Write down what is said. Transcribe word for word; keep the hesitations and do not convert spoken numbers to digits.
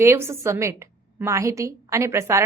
Waves summit માહિતી અને પ્રસારણ.